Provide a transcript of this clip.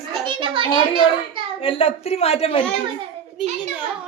അടിപൊളി, എല്ലാം ഒത്തിരി മാറ്റം വരുത്തി.